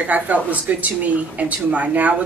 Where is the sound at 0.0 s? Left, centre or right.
Right.